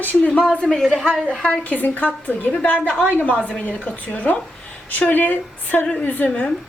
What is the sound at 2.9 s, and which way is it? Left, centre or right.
Speech, centre.